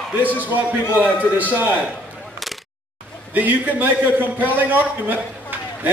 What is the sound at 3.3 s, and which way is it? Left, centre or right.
A man's voice, right.